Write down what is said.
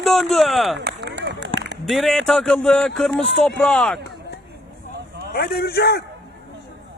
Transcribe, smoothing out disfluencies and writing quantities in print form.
Döndü. Direğe takıldı kırmızı toprak. Haydi Emircan.